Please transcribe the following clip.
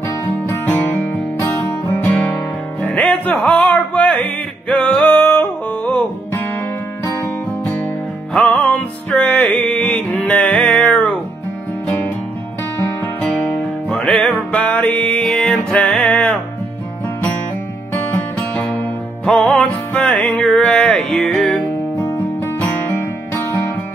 And it's a hard way to go on the straight and narrow when everybody in town points a finger at you.